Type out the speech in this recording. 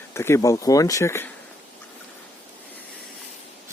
Такий балкончик.